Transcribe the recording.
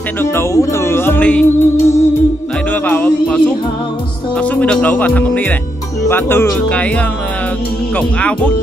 Sẽ được đấu từ âm ly. Đấy, đưa vào sub, nó sub mới được đấu vào thẳng âm ly này. Và từ cái cổng output.